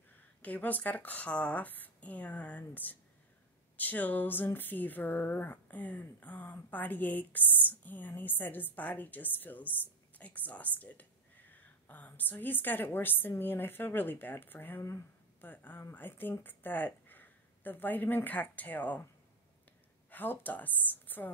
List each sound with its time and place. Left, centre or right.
0.1 s a sound: centre
15.9 s speech: left
20.1 s a woman's voice: left